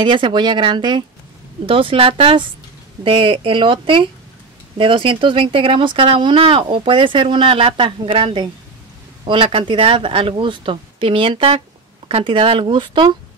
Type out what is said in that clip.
Media cebolla grande, 2 latas de elote de 220 gramos cada una, o puede ser una lata grande o la cantidad al gusto. Pimienta, cantidad al gusto.